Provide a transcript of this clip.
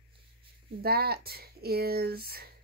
That is